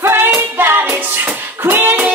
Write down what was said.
Afraid that it's quitting.